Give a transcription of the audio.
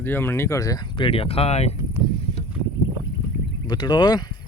હમણાં નીકળશે, પેડિયા ખાય ભૂતડો.